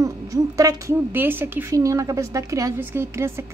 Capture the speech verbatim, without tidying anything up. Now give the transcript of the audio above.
De um trequinho desse aqui fininho na cabeça da criança. Às vezes que a criança é